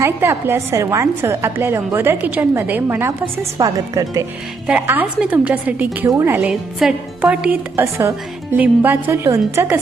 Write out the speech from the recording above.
एकदा आपल्या सर्वांचं आपल्या लंबोदर किचनमध्ये मनापासून स्वागत करते. तर आज मी तुमच्यासाठी घेऊन आले चटपटीत असं लिंबाचं लोणचं.